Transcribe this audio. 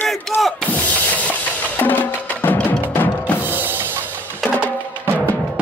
3, 4.